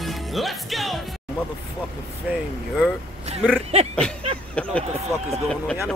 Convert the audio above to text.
Let's go! Motherfucking fame, you heard? I know what the fuck is going on. Y'all know.